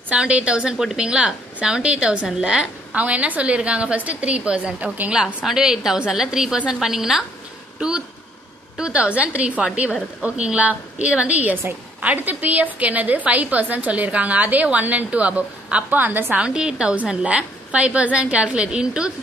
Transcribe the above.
78,000 போட்டுப்பீங்களா? 78,000இல் அவங்க என்ன சொல்லியிருக்காங்க? ஃபஸ்ட்டு 3%, ஓகேங்களா? 78,000இல் 3% பண்ணிங்கன்னா 2340 வருது, ஓகேங்களா? இது வந்து இஎஸ்ஐ. அடுத்து பிஎஃப்க்கு என்னது? 5% சொல்லியிருக்காங்க. அதே 1 and 2 above. அப்போ அந்த 78,000இல் 5% calculate into.